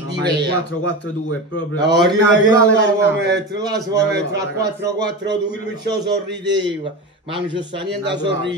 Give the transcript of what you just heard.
Ma il 4-4-2 è proprio No, che la vuoi mettere? Là si vuole mettere a 4-4-2, perciò sorrideva. Ma non ci sta niente da sorridere.